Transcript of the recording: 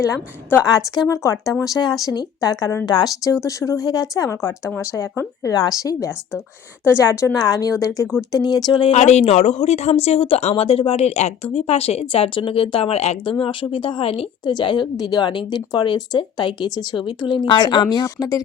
এলাম। তো আজকে আমার কর্তামশাই আসেনি, তার কারণ রাস যেহেতু শুরু হয়ে গেছে, আমার কর্তামশাই এখন রাসেই ব্যস্ত। তো যার জন্য আমি ওদেরকে ঘুরতে নিয়ে চলে এলাম। আর এই নরহরি ধাম যেহেতু আমাদের বাড়ির একদমই পাশে, যার জন্য কিন্তু আমার একদমই অসুবিধা হয়নি। তো যাই হোক, দিদি অনেকদিন পরে এসছে, তাই কিছু ছবি তুলে নিচ্ছি। আর আমি আপনাদের।